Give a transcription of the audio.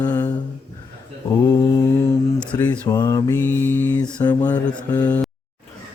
Om Shri Swami Samarth.